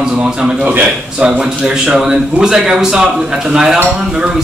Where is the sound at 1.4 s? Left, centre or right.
Centre.